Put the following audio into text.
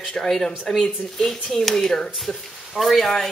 Extra items. I mean, it's an 18 liter. It's the REI.